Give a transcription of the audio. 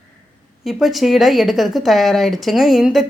இப்போ சீடை எடுக்கிறதுக்கு தயாராகிடுச்சுங்க. இந்த